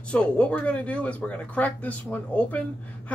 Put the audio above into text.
So what we're going to do is we're going to crack this one open.